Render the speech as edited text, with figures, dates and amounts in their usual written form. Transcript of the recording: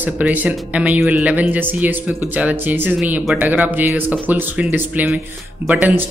Separation MIUI 11 जैसी है, इसमें कुछ ज़्यादा चेंजेस नहीं है। बट अगर आप जाइएगा इसका full screen display में बटन्स।